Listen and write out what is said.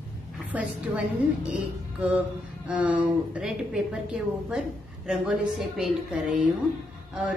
First one एक red pepper के ऊपर रंगोली से पेंट कर रही हूँ और।